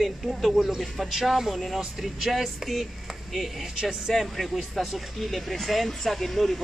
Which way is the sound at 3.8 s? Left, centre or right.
Centre.